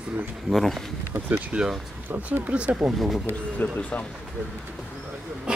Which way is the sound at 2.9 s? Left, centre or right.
Centre.